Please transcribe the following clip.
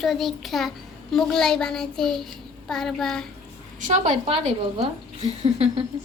দীক্ষা মোগলাই বানাইতে পারবা। সবাই পারে বাবা।